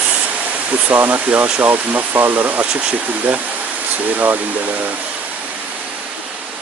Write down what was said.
Bu sağanak yağışı altında farları açık şekilde seyir halindeler.